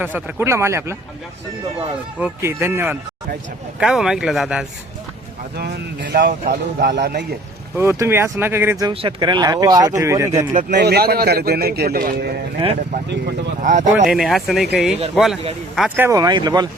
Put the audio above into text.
17. कुठला माल आहे आपला? ओके, धन्यवाद. काय भाव मागितला दादा आज? अजून लिलाव चालू झाला नाहीये. हो, तुम्ही असं नका करीत जाऊ, शेतकऱ्यांना अपेक्षा अहो, अजून कोणी ठेवी द्या तुम्ही. घेतलंच नाही, मी पण खरेदी नाही केले. नाही कडे पाटील. हा, कोण? नाही नाही, असं नाही काही. बोला, आज काय भाव मागितलं? बोला.